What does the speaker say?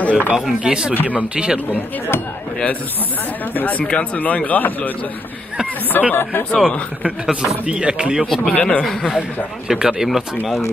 Warum gehst du hier mit dem T-Shirt rum? Ja, es sind ganze 9 Grad, Leute. Es ist Sommer, Hochsommer. Das ist die Erklärung. Ich brenne. Ich habe gerade eben noch zu Maren